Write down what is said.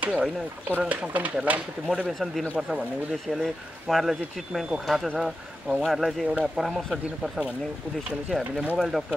होइन, कोरोना सङ्क्रमितहरूलाई अलिकति मोटिभेसन दिनुपर्छ भन्ने उद्देश्यले उहाँहरूलाई चाहिँ ट्रिटमेन्टको खाँचो छ, उहाँहरूलाई चाहिँ एउटा परामर्श दिनुपर्छ भन्ने उद्देश्यले चाहिँ हामीले मोबाइल डक्टर।